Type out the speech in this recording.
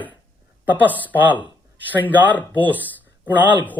Tapas Pal, Shringar Bose, Kunal.